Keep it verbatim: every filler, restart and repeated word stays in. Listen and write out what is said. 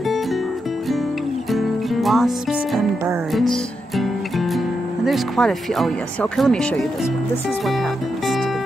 Wasps and birds. And there's quite a few. Oh, yes. Okay, let me show you this one. This is what happens to the